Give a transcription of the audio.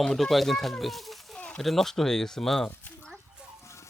Tomato কয়েকদিন থাকবে। এটা নষ্ট হয়ে গেছে মা।